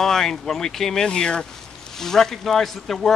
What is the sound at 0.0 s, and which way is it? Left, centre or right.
Speech, centre.